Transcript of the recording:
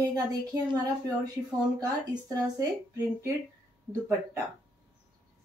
देखिए हमारा pure chiffon का इस तरह से प्रिंटेड दुपट्टा।